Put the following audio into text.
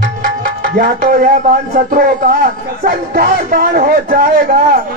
या तो यह बाण शत्रुओं का संहार बाण हो जाएगा।